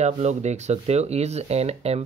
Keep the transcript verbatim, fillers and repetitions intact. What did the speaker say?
आप लोग देख सकते हो, is an.